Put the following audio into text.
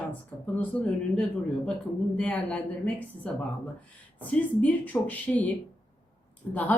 Kapınızın önünde duruyor. Bakın bunu değerlendirmek size bağlı. Siz birçok şeyi daha